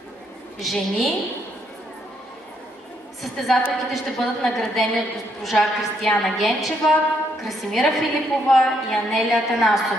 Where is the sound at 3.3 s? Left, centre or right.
Centre.